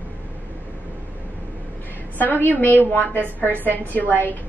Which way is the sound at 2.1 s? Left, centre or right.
Left.